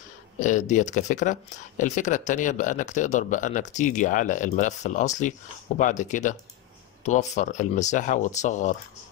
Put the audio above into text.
ديت كفكرة. الفكرة التانية بأنك تقدر بأنك تيجي على الملف الأصلي وبعد كده توفر المساحة وتصغر.